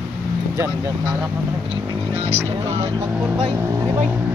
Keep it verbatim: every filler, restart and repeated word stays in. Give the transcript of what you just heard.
Diyan, diyan sa harap na tayo. Pilipinas, Japan. Tagpol bay, diri bay.